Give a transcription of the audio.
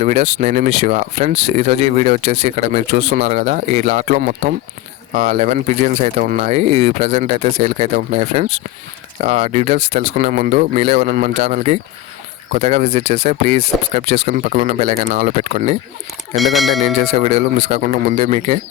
Videos. నేను మీ Shiva. Friends, ఈరోజు ఈ వీడియో వచ్చేసి ఇక్కడ మీరు చూస్తున్నారు కదా, ఈ లాట్లో మొత్తం 11 పిజియన్స్ అయితే ఉన్నాయి. ఈ ప్రజెంట్ అయితే సేల్కి అయితే ఉన్నాయి ఫ్రెండ్స్. డీటెయిల్స్ తెలుసుకునే ముందు మీలో ఎవరైనా మన ఛానల్కి కొత్తగా విజిట్ చేస్తే ప్లీజ్ సబ్స్క్రైబ్ చేసుకుని పక్కన ఉన్న బెల్ ఐకాన్ ఆల్లో పెట్టుకోండి. ఎందుకంటే నేను చేసే వీడియోలు మిస్ కాకుండా ముందే మీకే.